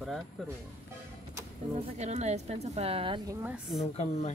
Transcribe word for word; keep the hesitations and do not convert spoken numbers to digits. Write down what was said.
Pero Pensaste que era una despensa para alguien más. Nunca me imaginé.